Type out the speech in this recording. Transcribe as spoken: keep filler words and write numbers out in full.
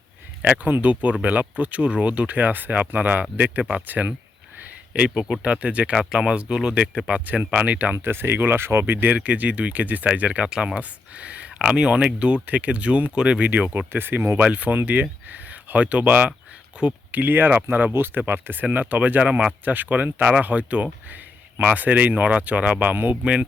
এখন দুপুরবেলা প্রচুর রোদ উঠে আছে, আপনারা দেখতে পাচ্ছেন। এই পুকুরটাতে যে কাতলা মাছগুলো দেখতে পাচ্ছেন পানি টানতেছে, এগুলা সবই দেড় কেজি দুই কেজি সাইজের কাতলা মাছ। আমি অনেক দূর থেকে জুম করে ভিডিও করতেছি মোবাইল ফোন দিয়ে, হয়তোবা খুব ক্লিয়ার আপনারা বুঝতে পারতেছেন না, তবে যারা মাছ চাষ করেন তারা হয়তো মাছের এই নড়াচড়া বা মুভমেন্ট।